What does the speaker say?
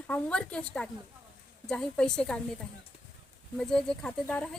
हमवर केस टाकली, जाही पैसे काढणे आहे, म्हणजे जे खातेदार आहे.